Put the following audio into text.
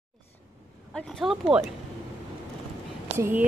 I can teleport to here.